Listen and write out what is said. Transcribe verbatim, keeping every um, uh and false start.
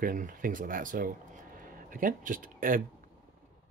And things like that. So again, just a